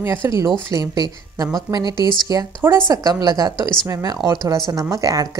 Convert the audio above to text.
या फिर low flame पे। नमक मैंने टेस्ट किया, थोड़ा सा कम लगा तो इसमें मैं और थोड़ा सा नमक ऐड कर।